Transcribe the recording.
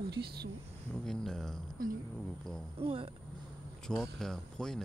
어딨어? 여기 있네. 아니. 여기 봐. 왜? 저 앞에 보이네.